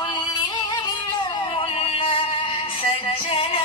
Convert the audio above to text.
മുന്നിൽ വിളങ്ങുന്ന സജ്ജന.